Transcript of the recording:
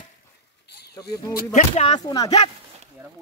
Get your ass on now, get!